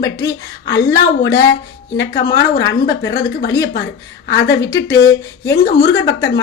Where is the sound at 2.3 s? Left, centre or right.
Left.